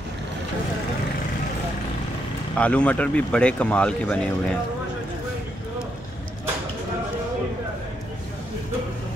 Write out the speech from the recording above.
आलू मटर भी बड़े कमाल के बने हुए हैं।